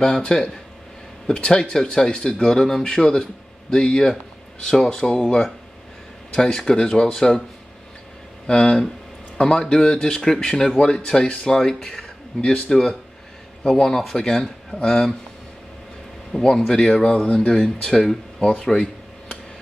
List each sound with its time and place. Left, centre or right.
0.0 s speech: centre
6.3 s speech: centre
8.5 s speech: left
16.3 s speech: centre